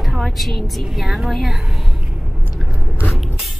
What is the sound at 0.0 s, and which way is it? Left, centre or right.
A woman's voice, centre.